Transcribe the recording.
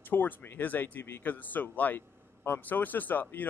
towards me, his ATV, because it's so light. So it's just a, you